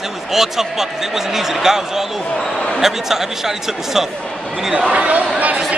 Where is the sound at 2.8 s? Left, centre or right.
Centre.